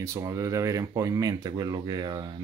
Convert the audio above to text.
Insomma, dovete avere un po' in mente quello che